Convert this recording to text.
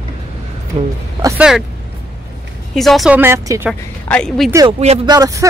A third. He's also a math teacher. We do. We have about a third.